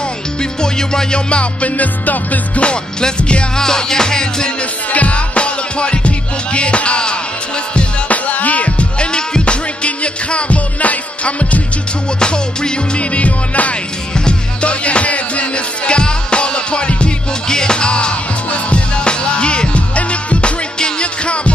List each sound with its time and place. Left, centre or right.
0.4 s music: left
1.1 s music: left
1.8 s music: left
2.6 s music: left
3.5 s music: centre
4.9 s music: left
8.1 s music: left
9.1 s music: left
12.2 s music: left
14.1 s music: left
17.5 s music: left